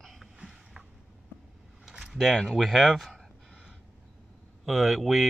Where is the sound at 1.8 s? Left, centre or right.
Centre.